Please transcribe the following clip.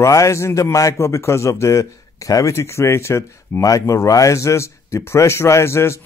Rising the magma because of the cavity created, magma rises, depressurizes.